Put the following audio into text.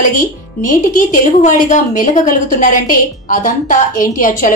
నేటికీ తెలుగువాడిగా మెలగగలుగుతున్నారంటే అదంతా ఎన్టీఆర్ చలవే.